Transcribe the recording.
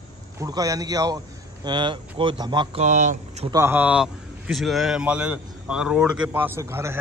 खुड़का यानी कि कोई धमाका छोटा हा किसी मान अगर रोड के पास घर है।